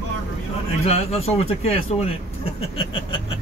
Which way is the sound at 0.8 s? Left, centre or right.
Left.